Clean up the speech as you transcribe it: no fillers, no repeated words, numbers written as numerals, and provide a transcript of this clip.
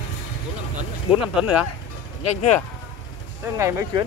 4-5 tấn. 4-5 tấn rồi á? Nhanh thế à? Thế ngày mấy chuyến?